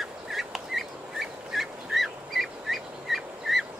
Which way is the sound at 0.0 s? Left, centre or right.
Centre.